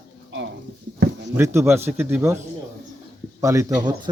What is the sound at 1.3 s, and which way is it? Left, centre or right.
Speech, centre.